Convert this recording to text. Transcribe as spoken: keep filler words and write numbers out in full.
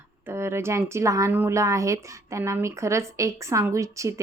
तर ज्यांची लहान मुलं आहेत त्यांना मी खरंच एक सांगू इच्छिते.